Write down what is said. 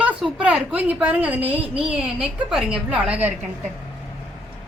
சூப்பராக இருக்கும். இங்கே பாருங்க, அது நீ நெக்கு பாருங்க, எவ்வளோ அழகாக இருக்குன்ட்டு.